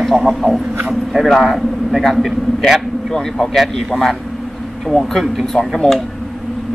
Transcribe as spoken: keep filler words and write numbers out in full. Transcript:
ออกมาเผาครับใช้เวลาในการติดแก๊สช่วงที่เผาแก๊สอีกประมาณ ชั่วโมงครึ่งถึงสองชั่วโมง